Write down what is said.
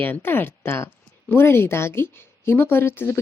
ಅಂತ ಅರ್ಥ. ಮೂರನೆಯದಾಗಿ ಹಿಮಪರ್ವತದ.